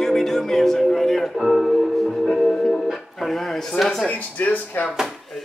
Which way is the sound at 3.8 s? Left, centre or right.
Centre.